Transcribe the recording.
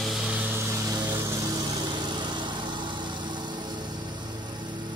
(no speech)